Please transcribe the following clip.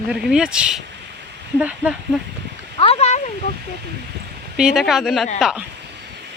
దొరికినాయి. దా దా దా. పీత కాదు, నత్త.